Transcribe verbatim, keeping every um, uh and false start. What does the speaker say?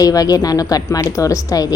ಇವಾಗೆ ನಾನು ಕಟ್ ಮಾಡಿ ತೋರಿಸ್ತಾ ಇದ್ದೀನಿ.